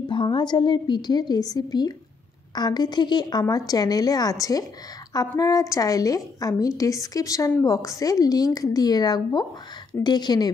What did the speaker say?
ভাঙা চালের পিঠের রেসিপি আগে থেকেই আমার চ্যানেলে আছে, আপনারা চাইলে আমি ডেসক্রিপশান বক্সে লিংক দিয়ে রাখবো, দেখে নেবেন।